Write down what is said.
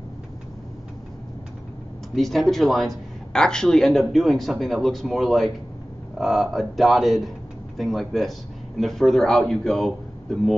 These temperature lines actually end up doing something that looks more like a dotted thing like this. And the further out you go, the more